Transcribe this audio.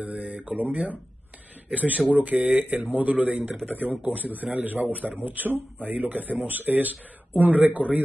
De Colombia. Estoy seguro que el módulo de interpretación constitucional les va a gustar mucho. Ahí lo que hacemos es un recorrido.